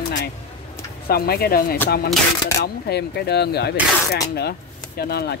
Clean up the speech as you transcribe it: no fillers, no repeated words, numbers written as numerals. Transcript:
Này xong mấy cái đơn này xong anh Huy sẽ đóng thêm cái đơn gửi về Sóc Trăng nữa, cho nên là.